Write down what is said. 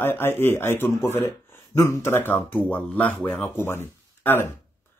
A ye to nin kɔfɛ dɛ. N'olu taara k'an to, walahi, o y'an ka ko bannen. Ala.